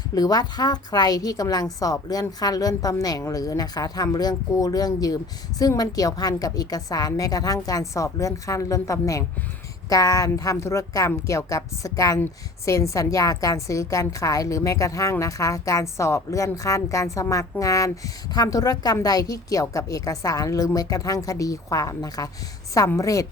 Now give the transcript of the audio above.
หรือว่าถ้าใครที่กำลังสอบเลื่อนขั้นเลื่อนตำแหน่งหรือนะคะทำเรื่องกู้เรื่องยืม ซึ่งมันเกี่ยวพันกับเอกสารแม้กระทั่งการสอบเลื่อนขั้นเลื่อนตำแหน่ง การทำธุรกรรมเกี่ยวกับการเซ็นสัญญาการซื้อการขายหรือแม้กระทั่งนะคะ การสอบเลื่อนขั้น การสมัครงานทำธุรกรรมใดที่เกี่ยวกับเอกสาร หรือแม้กระทั่งคดีความนะคะสำเร็จ